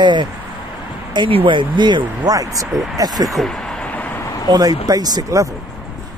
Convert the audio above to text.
Anywhere near right or ethical on a basic level.